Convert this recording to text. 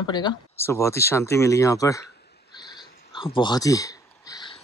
पड़ेगा। सो बहुत ही शांति मिली यहाँ पर, बहुत ही।